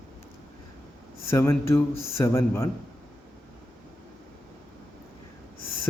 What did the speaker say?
7271.